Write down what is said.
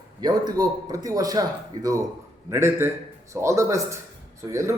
ಯಾವತ್ತಿಗೂ ಪ್ರತಿ ವರ್ಷ ಇದು ನಡೆಯುತ್ತೆ. So all the best. So ಎಲ್ಲರಿಗೂ.